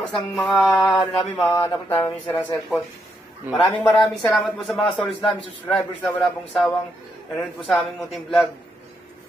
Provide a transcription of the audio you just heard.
Ng mga ano namin, mga napunta namin sila ng cellphone. Maraming maraming salamat po sa mga solid namin, subscribers na wala pong sawang nanonood po sa aming munting vlog.